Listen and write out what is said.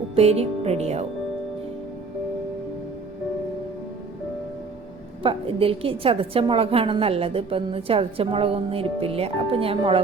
ഉപ്പേരി റെഡിയാവും. അപ്പം ഇതിലേക്ക് ചതച്ച മുളകാണ് നല്ലത്. ഇപ്പം ഇന്ന് ചതച്ച മുളകൊന്നും ഇരിപ്പില്ല. അപ്പം ഞാൻ മുളക്